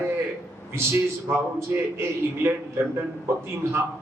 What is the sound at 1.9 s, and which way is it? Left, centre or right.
A man's voice, right.